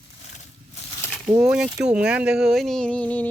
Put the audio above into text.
โอ้ ยังจูมงามเด้อเฮ้ย นี่